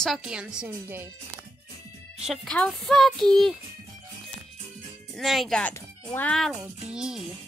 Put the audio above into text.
Kawasaki on the same day. Chef Kawasaki! And then I got Waddle Dee.